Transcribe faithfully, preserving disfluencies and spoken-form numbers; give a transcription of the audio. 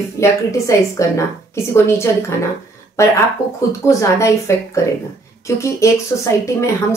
या क्रिटिसाइज करना, किसी को नीचा दिखाना, पर आपको खुद को ज्यादा इफेक्ट करेगा, क्योंकि एक सोसाइटी में हम।